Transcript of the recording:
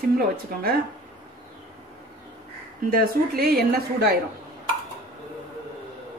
சிம்மில் வச்சுக்கோங்க. இந்த சூட்லேயே எண்ணெய் சூடாயிரும்.